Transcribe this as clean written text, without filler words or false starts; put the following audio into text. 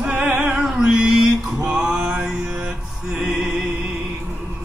Very quiet thing.